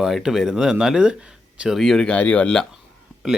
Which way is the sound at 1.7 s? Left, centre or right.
Centre.